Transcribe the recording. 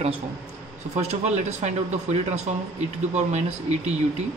Transform. So first of all, let us find out the Fourier transform of e to the power minus et ut.